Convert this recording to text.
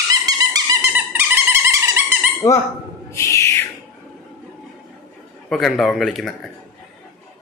വാ. ഇപ്പൊ കണ്ടോ അവൻ കളിക്കുന്നത്.